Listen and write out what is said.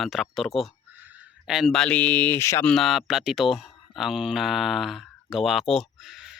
Tractor ko. And bali 9 na plat ito ang nagawa ko.